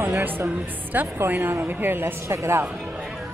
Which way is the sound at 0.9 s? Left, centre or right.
Right.